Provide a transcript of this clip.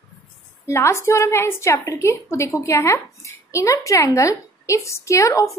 Last theorem है इस chapter की, वो देखो क्या है। In a triangle if square of